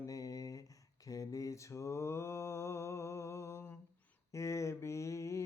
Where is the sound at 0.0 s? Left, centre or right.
Left.